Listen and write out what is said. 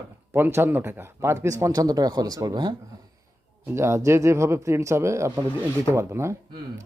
55 টাকা per piece, 55 টাকা খরচ পড়বে। হ্যাঁ, যে যেভাবে প্রিন্ট চাবে আপনারা দিতে পারবেন। হ্যাঁ।